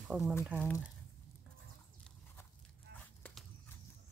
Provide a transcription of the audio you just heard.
ของนำทาง